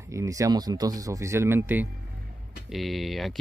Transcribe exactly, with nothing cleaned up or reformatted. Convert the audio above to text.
Iniciamos entonces oficialmente eh, aquí.